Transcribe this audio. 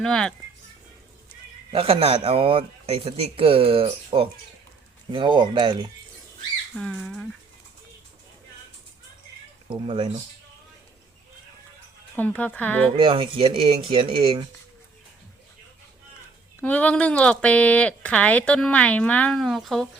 นวด แล้วขนาดเอาไอ้สติกเกอร์ออกยังเอาออกได้เลย อืม ผมอะไรเนาะ ผมพระพา บอกแล้วให้เขียนเองเขียนเอง มือว่างนึงออกไปขายต้นใหม่มาเนาะเขา